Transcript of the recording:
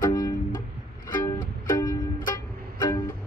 (no speech)